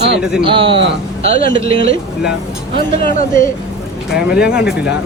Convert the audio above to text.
അത് കണ്ടിട്ടില്ല നിങ്ങള്? ഇല്ല. എന്താ കാണാത്തെ? ഫാമിലി ഞാൻ കണ്ടിട്ടില്ല.